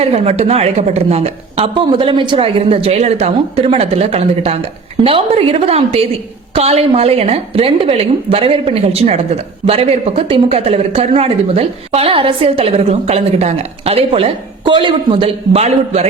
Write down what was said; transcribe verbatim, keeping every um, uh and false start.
மட்டும்தான் அழைக்கப்பட்டிருந்தாங்க. அப்போ முதலமைச்சராக இருந்த ஜெயலலிதாவும் திருமணத்துல கலந்துகிட்டாங்க. நவம்பர் இருபதாம் தேதி காலை மாலை என ரெண்டு வேளையும் வரவேற்பு நிகழ்ச்சி நடந்தது. வரவேற்புக்கு திமுக தலைவர் கருணாநிதி முதல் பல அரசியல் தலைவர்களும் கலந்துகிட்டாங்க. அதே போல கோலிவுட் முதல் பாலிவுட் வரை.